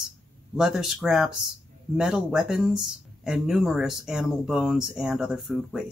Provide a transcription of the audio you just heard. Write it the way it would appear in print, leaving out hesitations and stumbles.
leather scraps, metal weapons, and numerous animal bones and other food waste.